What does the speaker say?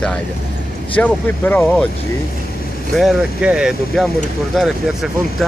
Italia. Siamo qui però oggi perché dobbiamo ricordare Piazza Fontana.